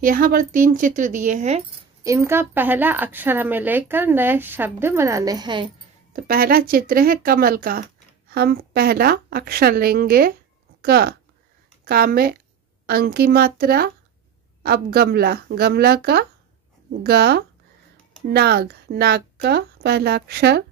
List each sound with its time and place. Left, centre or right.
0.0 s a woman's voice: right
2.0 s a woman's voice: centre
6.1 s a woman's voice: right